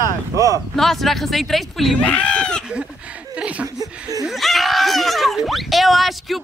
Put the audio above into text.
Ó. Nossa, já cansei 3 pulinhos. 3. Eu acho que o